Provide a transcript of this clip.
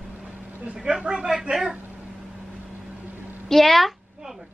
Is the GoPro back there? Yeah. Oh my.